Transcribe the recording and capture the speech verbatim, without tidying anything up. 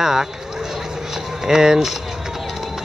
Back, and.